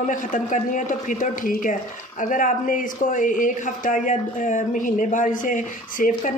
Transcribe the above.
में ख़त्म करनी है तो फिर तो ठीक है। अगर आपने इसको एक हफ़्ता या महीने बाद इसे सेव करना।